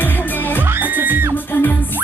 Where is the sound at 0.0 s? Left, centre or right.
Left.